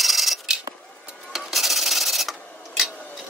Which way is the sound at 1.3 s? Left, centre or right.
Centre.